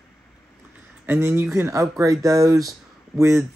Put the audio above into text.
And then you can upgrade those with